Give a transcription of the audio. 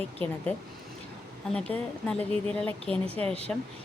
വെക്കണത്. എന്നിട്ട് നല്ല രീതിയിൽ ഇളക്കിയതിന് ശേഷം.